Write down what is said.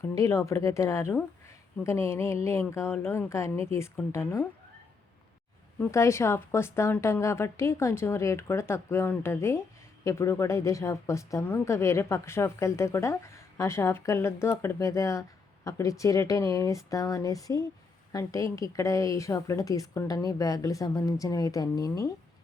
లోపలికైతే రారు. ఇంకా నేనే వెళ్ళి ఏం కావాలో ఇంకా అన్నీ తీసుకుంటాను. ఇంకా ఈ షాప్కి వస్తూ ఉంటాం కాబట్టి కొంచెం రేట్ కూడా తక్కువే ఉంటుంది. ఎప్పుడు కూడా ఇదే షాప్కి వస్తాము. ఇంకా వేరే పక్క షాప్కి వెళ్తే కూడా ఆ షాప్కి వెళ్ళొద్దు, అక్కడ మీద అక్కడ ఇచ్చే రేటే నేను ఇస్తాం అనేసి అంటే ఇంక ఇక్కడ ఈ షాప్లోనే తీసుకుంటాను ఈ బ్యాగులు సంబంధించినవి అయితే అన్నీని.